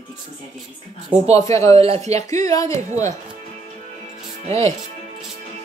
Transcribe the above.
Faut pas faire la fière cul, hein, des fois. Eh.